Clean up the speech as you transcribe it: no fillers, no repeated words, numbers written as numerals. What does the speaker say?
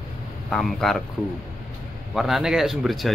Tamkargo. Warnanya kayak Sumber Jaya.